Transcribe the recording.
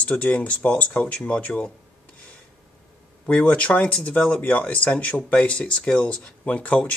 Studying the sports coaching module. We were trying to develop your essential basic skills when coaching.